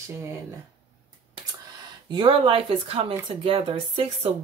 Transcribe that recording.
Your life is coming together. Six of